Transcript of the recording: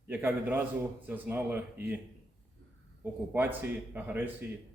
Яка відразу зазнала і окупації, агресії.